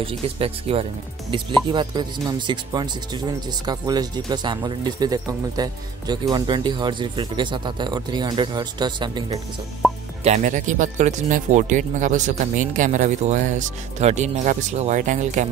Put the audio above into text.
के स्पेक्स के बारे में। डिस्प्ले की बात करें तो इसमें हमें 6.62 इंच का full HD plus AMOLED display देखने को मिलता है, जो कि 120 हर्ट्ज रिफ्रेश के साथ आता है और 300 hertz touch sampling rate के साथ। कैमरा की बात करें तो इसमें 48 मेगापिक्सल का main camera with OIS, 13 megapixel का wide angle camera.